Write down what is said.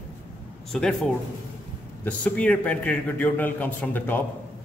So therefore, the superior pancreaticoduodenal comes from the top.